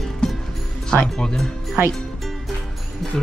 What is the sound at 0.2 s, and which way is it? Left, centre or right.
Music, left.